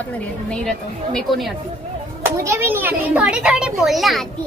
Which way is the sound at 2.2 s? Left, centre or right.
Centre.